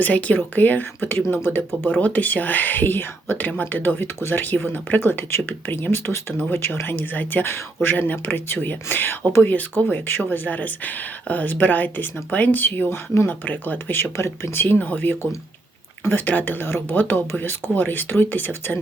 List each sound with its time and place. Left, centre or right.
0.0 s speech: left
2.0 s speech: left
14.0 s speech: left
14.8 s speech: left